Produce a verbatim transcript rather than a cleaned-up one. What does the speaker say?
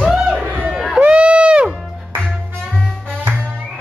Woo!